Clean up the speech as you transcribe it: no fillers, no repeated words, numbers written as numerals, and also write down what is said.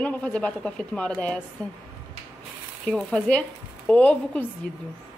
Eu não vou fazer batata frita uma hora dessa. O que eu vou fazer? Ovo cozido.